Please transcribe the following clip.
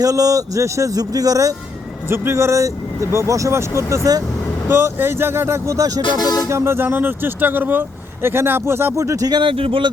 হলো যে সে ঝুপড়ি ঘরে বসবাস করতেছে। তো এই জায়গাটা কোথায় সেটা আপনাদেরকে আমরা জানানোর চেষ্টা করব। এখানে আপু আছে, আপু একটু ঠিকানা একটু বলে।